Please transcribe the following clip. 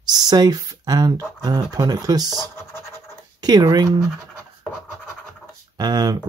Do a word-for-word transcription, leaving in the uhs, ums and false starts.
Safe and uh, pearl necklace. Key and a ring. Um,